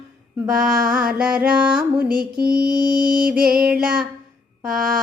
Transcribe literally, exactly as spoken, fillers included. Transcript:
బాలరామునికి వేళ.